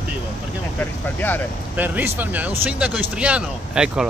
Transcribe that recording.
Perché per risparmiare. Per risparmiare, è un sindaco istriano. Eccolo.